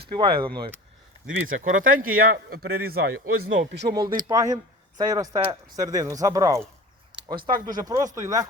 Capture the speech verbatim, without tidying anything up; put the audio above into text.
Співає за мною. Дивіться, коротенький я прирізаю. Ось знову пішов молодий пагін, цей росте всередину, забрав. Ось так дуже просто і легко.